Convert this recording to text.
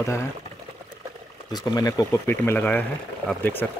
पौधा है जिसको मैंने कोकोपीट में लगाया है, आप देख सकते।